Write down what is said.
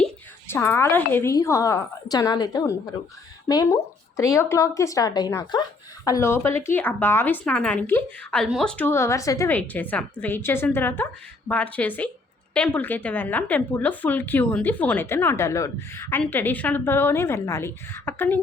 చాలా హెవీ జనాలు అయితే ఉన్నారు. మేము 3 o'clockకి స్టార్ట్ అయినాక ఆ లోపలికి ఆ బావి స్నానానికి ఆల్మోస్ట్ 2 అవర్స్ అయితే వెయిట్ చేసాం. వెయిట్ చేసిన తర్వాత బాత్ చేసి టెంపుల్కి అయితే వెళ్ళాం. టెంపుల్లో ఫుల్ క్యూ ఉంది, ఫోన్ అయితే not allowed and ట్రెడిషనల్లోనే వెళ్ళాలి. అక్కడి నుంచి.